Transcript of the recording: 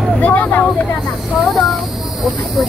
我在这样打，我在这样打。我。